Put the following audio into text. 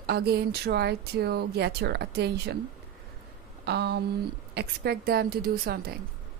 Again try to get your attention. Expect them to do something.